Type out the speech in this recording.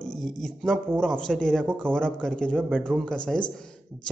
इतना पूरा offset area को कवर अप करके जो है बेडरूम का साइज़।